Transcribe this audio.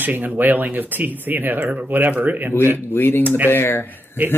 And wailing of teeth, you know, or whatever. And bleeding the bear.